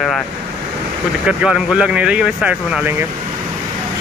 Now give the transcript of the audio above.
रहा है, कोई दिक्कत के बाद हमको लग नहीं रही है, इस साइड से बना लेंगे।